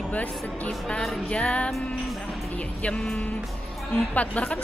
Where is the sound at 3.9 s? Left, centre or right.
Left.